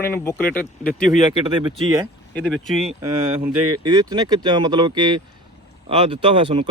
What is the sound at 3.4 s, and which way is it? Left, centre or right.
Speech, centre.